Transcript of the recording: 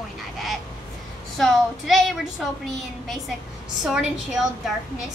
I bet. So today we're just opening basic Sword and Shield Darkness.